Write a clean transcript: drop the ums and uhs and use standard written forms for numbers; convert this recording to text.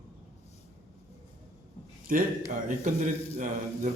ते एकंदरीत जर.